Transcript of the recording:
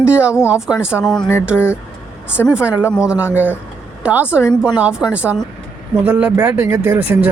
இந்தியாவும் ஆப்கானிஸ்தானும் நேற்று செமிஃபைனலில் மோதினாங்க. டாஸை வின் பண்ண ஆப்கானிஸ்தான் முதல்ல பேட்டிங்கை தேர்வு செஞ்சாங்க.